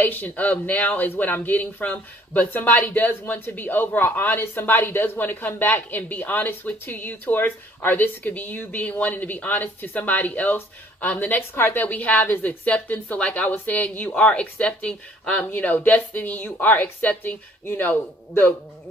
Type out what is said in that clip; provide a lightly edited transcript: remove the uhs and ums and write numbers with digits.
Of now is what I'm getting from. But somebody does want to be overall honest. Somebody does want to come back and be honest with to you, Taurus, or this could be you being wanting to be honest to somebody else. The next card that we have is acceptance. So like I was saying, you are accepting, you know, destiny. You are accepting, you know, the